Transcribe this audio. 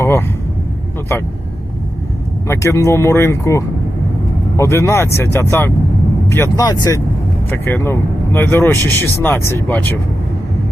Ну так, на кінному ринку 11, а так 15, таке, ну, найдорожче 16 бачив.